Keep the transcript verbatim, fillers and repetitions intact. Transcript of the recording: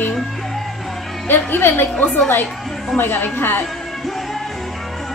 And even like also like, oh my god, I can't.